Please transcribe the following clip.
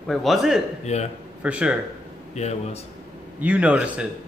Wait, was it? Yeah. For sure. Yeah, it was. You noticed it.